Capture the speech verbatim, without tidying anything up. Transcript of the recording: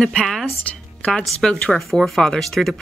In the past, God spoke to our forefathers through the